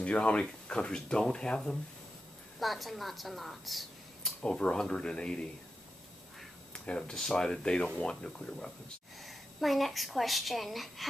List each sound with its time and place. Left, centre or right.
0.0 s speech: left
2.6 s speech: centre
4.4 s speech: left
6.7 s speech: centre
9.2 s a woman's voice: centre